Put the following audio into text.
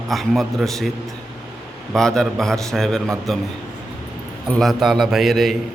আহমদ রশিদ বাহাদার বাহার সাহেবের মাধ্যমে। আল্লাহ তাআলা ভাইয়ের এই